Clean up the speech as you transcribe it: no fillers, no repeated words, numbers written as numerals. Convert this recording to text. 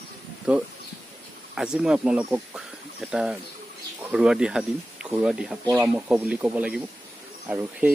তো আজি মই আপোনালোকক এটা ঘৰুৱা দিহা দিম, ঘৰুৱা দিহা পৰামৰ্শ বুলি ক'ব লাগিব। আৰু সেই